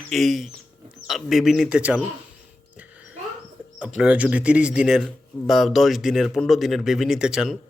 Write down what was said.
এই বেবি নিতে চান, আপনারা যদি 30 দিনের বা 10 দিনের 15 দিনের বেবি নিতে চান।